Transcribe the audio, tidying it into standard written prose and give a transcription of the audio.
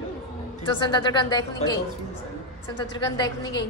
Então você não tá trocando ideia com ninguém. Você não tá trocando ideia com ninguém.